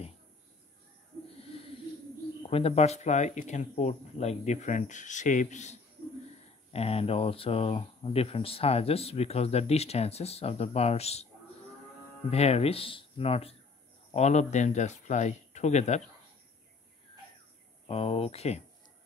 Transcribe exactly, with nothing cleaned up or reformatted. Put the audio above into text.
When the birds fly, you can put like different shapes and also different sizes, because the distances of the birds varies, not all of them just fly together. Okay.